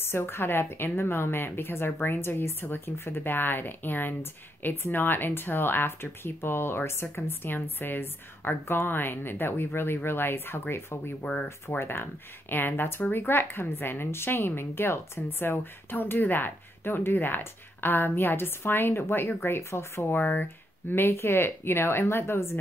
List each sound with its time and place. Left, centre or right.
0.0 s speech: left
20.1 s speech: left
20.9 s speech: left